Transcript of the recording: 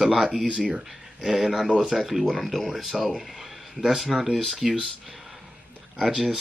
A lot easier, and I know exactly what I'm doing. So that's not an excuse.